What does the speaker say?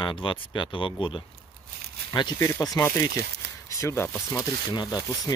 25 года. А теперь посмотрите сюда, посмотрите на дату смерти.